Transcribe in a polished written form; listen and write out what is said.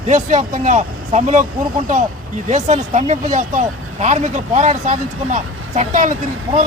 దేశవ్యాప్తంగా సమ్మెలోకి పూనుకుంటాం. ఈ దేశాన్ని స్తంభింపజేస్తాం. కార్మికులు పోరాడి సాధించుకున్న చట్టాలను తిరిగి.